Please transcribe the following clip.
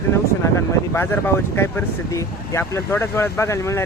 900 नागांमध्ये बाजारभावाची काय परिस्थिती हे आपल्याला थोड्याच वेळात बघायला मिळणार.